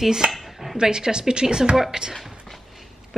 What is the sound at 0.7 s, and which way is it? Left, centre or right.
A woman's voice, right.